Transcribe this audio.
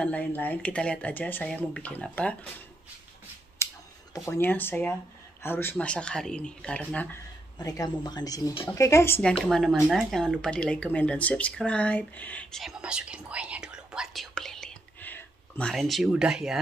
Dan lain-lain. Kita lihat aja saya mau bikin apa. Pokoknya saya harus masak hari ini karena mereka mau makan di sini. Oke guys, jangan kemana-mana. Jangan lupa di like, comment, dan subscribe. Saya mau masukin kuenya dulu buat tiup lilin. Kemarin sih udah ya.